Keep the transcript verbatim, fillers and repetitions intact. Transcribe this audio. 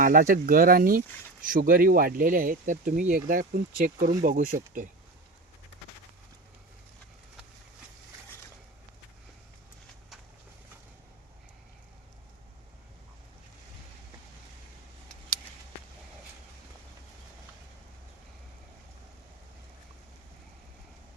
मालाचं गर आणि शुगर ही वाढलेली आहे, तर तुम्ही एकदा पण चेक करून बघू शकतोय.